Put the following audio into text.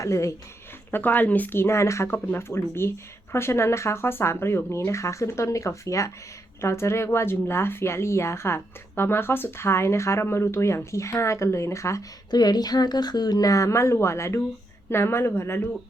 เลย แล้วก็المسكينนะคะ ก็เป็นمفعول بهเพราะฉะนั้นนะคะ ข้อ 3 ประโยคนี้นะคะ ขึ้นต้นด้วยกับฟิอะเราจะเรียกว่าจุมละฟิอะลียะค่ะ ต่อมาข้อสุดท้ายนะคะ เรามาดูตัวอย่างที่ 5 กันเลยนะคะ ตัวอย่างที่ 5 ก็คือنام الولد نام الولد.